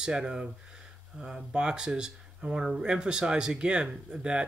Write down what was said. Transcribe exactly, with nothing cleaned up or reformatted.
Set of uh, boxes. I want to emphasize again that.